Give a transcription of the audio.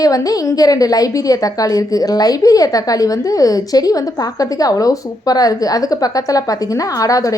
வந்து இங்கே 2 லைபீரியா தக்காளி இருக்குது. லைபீரியா தக்காளி வந்து செடி வந்து பார்க்கறதுக்கே அவ்வளோ சூப்பராக இருக்குது. அதுக்கு பக்கத்தில் பார்த்தீங்கன்னா ஆடாதொடை.